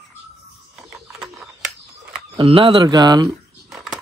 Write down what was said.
Another gun.